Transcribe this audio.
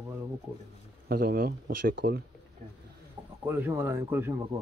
מה זה אומר? משה קול? הכל יושבים עליי, הכל יושבים בכוח.